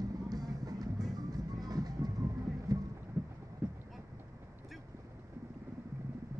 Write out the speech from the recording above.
(no speech)